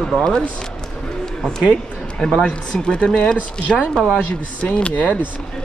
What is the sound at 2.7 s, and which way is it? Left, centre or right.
Speech, left.